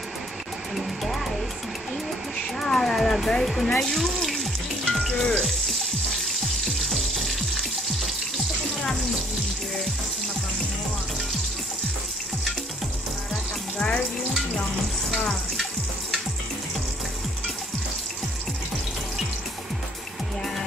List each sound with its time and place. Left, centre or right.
0.7 s vehicle: centre
2.6 s a sound: centre
3.6 s speech: centre
4.8 s frying: centre
13.3 s frying: centre